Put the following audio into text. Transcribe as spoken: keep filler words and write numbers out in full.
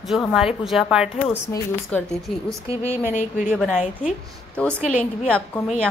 जो हमारे पूजा पाठ है उसमें यूज़ करती थी। उसकी भी मैंने एक वीडियो बनाई थी, तो उसकी लिंक भी आपको मैं यहाँ।